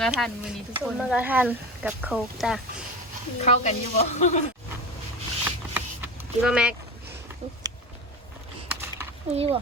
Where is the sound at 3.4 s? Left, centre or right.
Left.